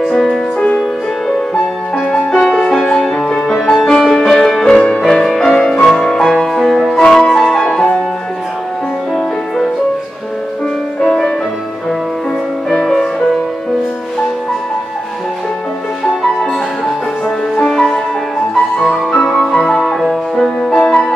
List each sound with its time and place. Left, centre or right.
0.0 s music: centre
2.1 s music: centre
6.5 s music: centre
7.1 s music: centre
11.0 s music: centre
12.8 s music: centre
17.6 s music: centre
20.8 s music: left